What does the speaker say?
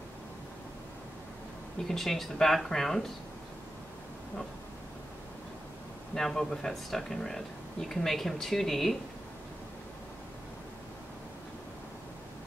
You can change the background. Oh. Now Boba Fett's stuck in red. You can make him 2D.